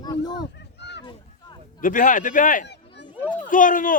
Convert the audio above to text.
Добігай, добігай! В сторону!